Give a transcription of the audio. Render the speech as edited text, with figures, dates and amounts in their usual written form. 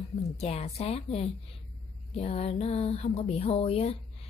Mình chà sát nha, cho nó không có bị hôi á.